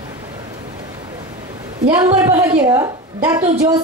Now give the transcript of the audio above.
Yang berbahagia Datuk Joseph.